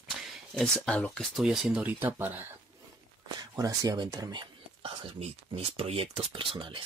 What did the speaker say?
Es a lo que estoy haciendo ahorita para ahora sí aventarme a hacer mis proyectos personales.